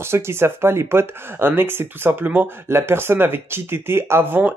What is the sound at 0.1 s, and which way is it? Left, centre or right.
Speech, right.